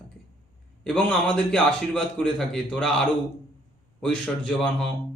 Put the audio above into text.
এবং আমাদেরকে আশীর্বাদ করে থাকে, তোরা আরও ঐশ্বর্যবান হ।